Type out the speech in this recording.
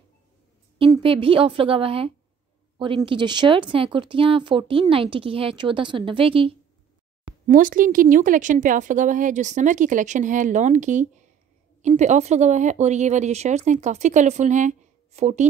इन पे भी ऑफ लगा हुआ है। और इनकी जो शर्ट्स हैं, कुर्तियाँ 1490 की है, 1490 की। मोस्टली इनकी न्यू कलेक्शन पे ऑफ लगा हुआ है। जो समर की कलेक्शन है लॉन की, इन पे ऑफ लगा हुआ है। और ये वाली जो शर्ट्स हैं काफ़ी कलरफुल हैं, 14।